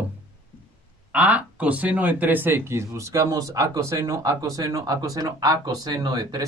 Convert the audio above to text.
A coseno de 3x. Buscamos a coseno, a coseno, a coseno, a coseno de